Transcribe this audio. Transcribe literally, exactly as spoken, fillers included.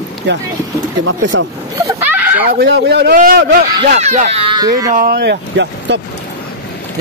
Ya, que más pesado. Ya, cuidado, cuidado, no, no, ya, ya. Sí, no, ya, ya, stop.